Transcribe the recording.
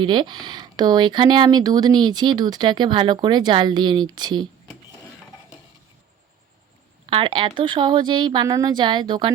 তো এখানে আমি দুধ নিয়েছি, দুধটাকে ভালো করে জাল দিয়ে নিচ্ছি। আর এত সহজেই বানানো যায়, দোকানে।